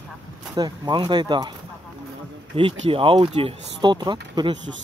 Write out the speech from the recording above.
Так, маңдайда эки Audi 100 турат, бирөөсү.